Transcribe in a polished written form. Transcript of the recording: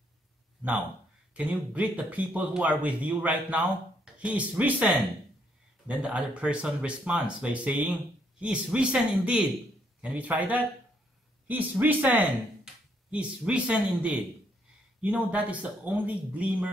Now, can you greet the people who are with you right now? He is risen. Then the other person responds by saying, He is risen indeed. Can we try that? He is risen. He is risen indeed. You know, that is the only glimmer.